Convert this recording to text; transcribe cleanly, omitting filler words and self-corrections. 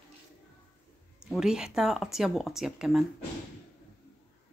وريحتها أطيب وأطيب كمان.